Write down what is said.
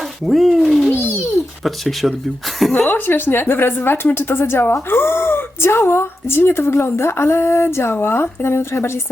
Wii. Patrzcie, jak się odbił. No, śmiesznie. Dobra, zobaczmy, czy to zadziała. Działa! Dziwnie to wygląda, ale działa. Dam ją trochę bardziej.